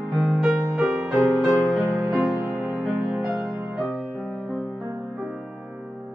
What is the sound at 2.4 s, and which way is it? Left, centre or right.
Music, right.